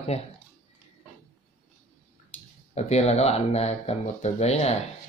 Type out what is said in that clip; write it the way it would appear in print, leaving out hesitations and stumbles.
Nha. Đầu tiên là các bạn cần một tờ giấy này.